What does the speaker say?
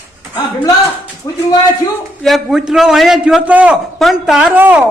હા ભીમલા, કૂતરું આયા થયું? એ કૂતરો અહીંયા થયો તો પણ તારો.